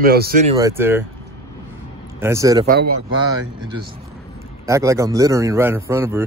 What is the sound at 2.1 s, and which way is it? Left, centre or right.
Speech, centre.